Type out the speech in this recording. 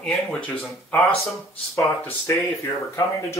Inn, which is an awesome spot to stay if you're ever coming to